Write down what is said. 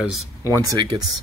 Because once it gets